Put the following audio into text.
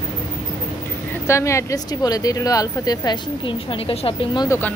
তো আমি অ্যাড্রেসটি বলে দিই, এটা হলো আলফাতে fashion, king Sonika shopping mall, দোকান।